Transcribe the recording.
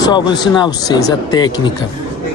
Pessoal, vou ensinar vocês a técnica.